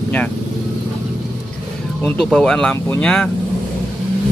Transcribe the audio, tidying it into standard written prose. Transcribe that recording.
Ya. Untuk bawaan lampunya.